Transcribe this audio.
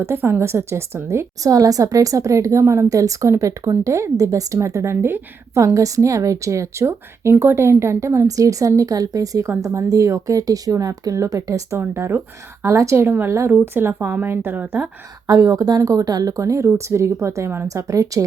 Fungus వచ్చేస్తుంది. So అలా separate సపరేట్గా మనం తెలుసుకొని పెట్టుకుంటే the best method అండి, ఫంగస్ని అవాయిడ్ చేయొచ్చు. ఇంకోటి ఏంటంటే మనం సీడ్స్ అన్నీ కలిపేసి కొంతమంది ఒకే టిష్యూ నాప్కిన్లో పెట్టేస్తూ ఉంటారు. అలా చేయడం వల్ల రూట్స్ ఇలా ఫామ్ అయిన తర్వాత అవి ఒకదానికొకటి అల్లుకొని రూట్స్ విరిగిపోతాయి, మనం సపరేట్.